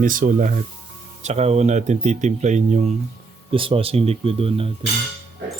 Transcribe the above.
Ho lahat. Tsaka ho natin titimplahin yung dishwashing liquid ho natin.